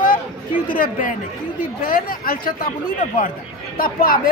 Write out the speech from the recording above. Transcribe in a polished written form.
Chiudere bene, chiudi bene, alza tavolino, guarda. Tappa.